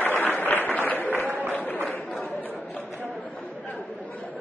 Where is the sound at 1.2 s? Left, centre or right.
Right.